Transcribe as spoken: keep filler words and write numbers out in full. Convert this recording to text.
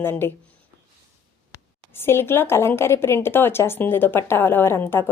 సిల్క్లో కలంకారీ ప్రింట్తో వచ్చేస్తుంది dupatta all over అంతా.